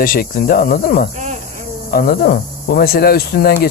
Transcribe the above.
Şeklinde, anladın mı? Anladın mı? Bu mesela üstünden geç.